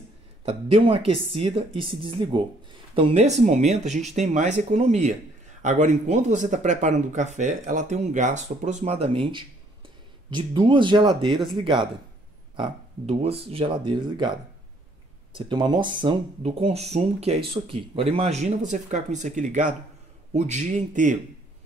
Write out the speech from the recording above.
Tá? Deu uma aquecida e se desligou. Então, nesse momento, a gente tem mais economia. Agora, enquanto você está preparando o café, ela tem um gasto aproximadamente de duas geladeiras ligadas. Tá? Duas geladeiras ligadas. Você tem uma noção do consumo que é isso aqui. Agora, imagina você ficar com isso aqui ligado o dia inteiro.